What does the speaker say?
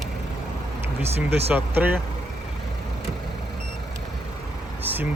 83.